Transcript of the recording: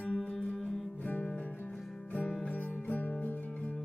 (no speech)